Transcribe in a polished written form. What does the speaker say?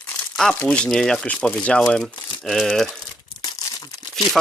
A później, jak już powiedziałem, FIFA.